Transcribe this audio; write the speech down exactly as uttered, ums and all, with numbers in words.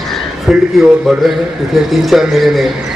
Field की ओर बढ़ रहे हैं। पिछले तीन चार महीने में।